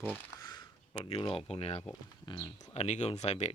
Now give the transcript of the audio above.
พวก รถยุโรปพวกนี้นะผมอันนี้คือเป็นไฟเบรก